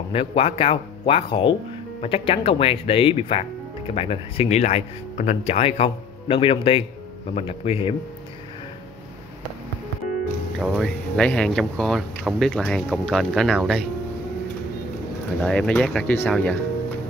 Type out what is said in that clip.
Nếu quá cao, quá khổ mà chắc chắn công an sẽ để ý bị phạt thì các bạn nên suy nghĩ lại có nên chở hay không, đơn vị đồng tiền mà mình gặp nguy hiểm. Rồi lấy hàng trong kho, không biết là hàng cồng kềnh cỡ nào đây. Rồi đợi em nó vác ra chứ sao vậy.